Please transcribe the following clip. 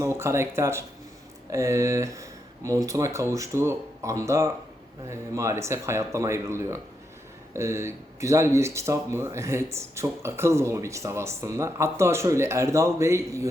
O karakter montuna kavuştuğu anda maalesef hayattan ayrılıyor. Güzel bir kitap mı? Evet. Çok akıl dolu bir kitap aslında. Hatta şöyle, Erdal Bey.